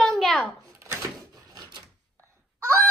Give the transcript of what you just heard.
Out.